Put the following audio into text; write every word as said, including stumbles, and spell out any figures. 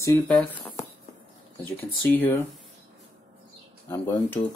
Seal pack, as you can see here. I'm going to